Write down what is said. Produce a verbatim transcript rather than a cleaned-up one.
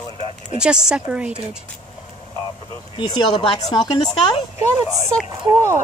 It just separated. Do you see all the black smoke in the sky? Yeah, that's so cool.